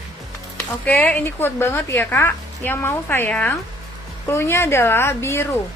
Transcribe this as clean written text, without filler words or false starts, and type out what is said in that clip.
Oke, ini kuat banget ya kak. Yang mau sayang, cluenya adalah biru.